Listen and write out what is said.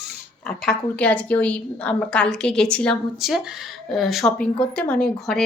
আর ঠাকুরকে আজকে ওই আমরা কালকে গেছিলাম হচ্ছে শপিং করতে, মানে ঘরে।